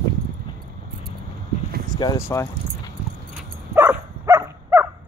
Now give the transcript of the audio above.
Let's go this way.